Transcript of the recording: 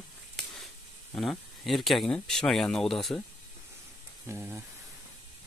Mana erkakni pishmagan novdasi.